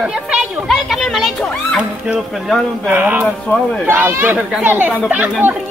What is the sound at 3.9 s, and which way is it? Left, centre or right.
Speech, right.